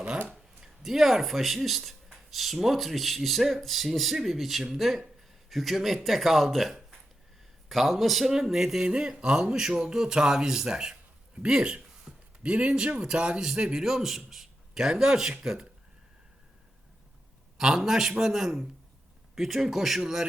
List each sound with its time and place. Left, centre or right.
0.6 s speech: centre
12.1 s a sound: centre
12.4 s speech: right
17.6 s speech: centre